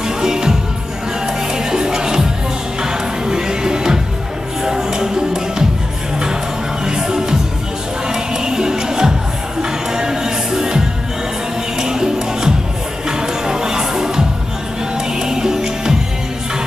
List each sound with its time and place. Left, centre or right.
0.2 s music: centre
6.8 s music: centre
11.8 s music: centre